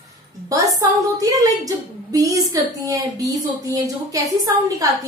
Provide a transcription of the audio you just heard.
बज साउंड होती है ना, लाइक जब बीज करती हैं, बीज होती हैं जो, वो कैसी साउंड निकालती।